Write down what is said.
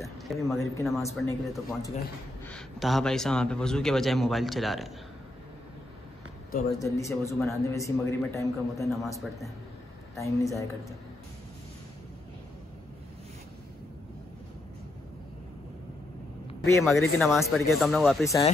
अभी मगरिब की नमाज़ पढ़ने के लिए तो पहुंच गए। ताहा भाई साहब वहाँ पे वज़ू के बजाय मोबाइल चला रहे हैं, तो बस जल्दी से वज़ू बना दें। वैसे ही मगरिब में टाइम कम होता है, नमाज़ पढ़ते हैं, टाइम नहीं ज़ाया करते। अभी ये मगरिब की नमाज़ पढ़ के तो हम लोग वापस आए।